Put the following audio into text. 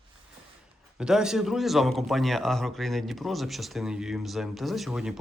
Вітаю всіх, друзі! З вами компанія «Агрокраїна Дніпро», запчастини UMZ МТЗ. Сьогодні